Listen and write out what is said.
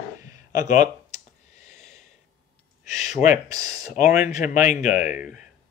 I got Schweppes, orange and mango.